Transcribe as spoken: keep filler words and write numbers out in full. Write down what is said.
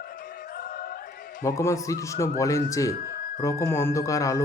ভগবান শ্রীকৃষ্ণ বলেন যে রকম অন্ধকার আলো।